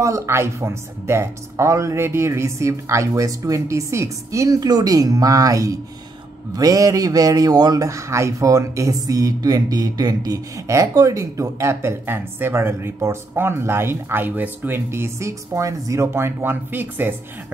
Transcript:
All iPhones that already received iOS 26, including my very very old iPhone SE 2020. According to Apple and several reports online, iOS 26.0.1 fixes